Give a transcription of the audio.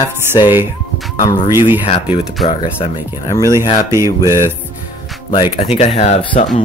I have to say, I'm really happy with the progress I'm making. I'm really happy with, like, I think I have something